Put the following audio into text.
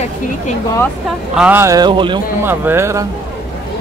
Aqui, quem gosta. Ah, é o rolinho primavera.